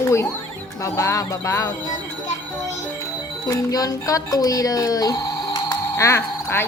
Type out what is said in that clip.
อุ้ยเบาๆเบา เงินกระตุย ๆหุ่นยนต์ก็ตุยเลย อ่ะ ไป